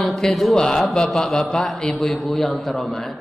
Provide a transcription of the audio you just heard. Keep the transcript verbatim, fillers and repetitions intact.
Kedua, bapak-bapak, ibu-ibu yang terhormat.